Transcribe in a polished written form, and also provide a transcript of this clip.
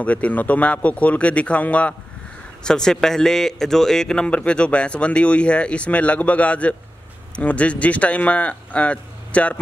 के तीनों। तो मैं आपको खोल के दिखाऊंगा। सबसे पहले जो एक नंबर पे जो भैंस बंधी हुई है, इसमें लगभग आज जिस टाइम मैं 4।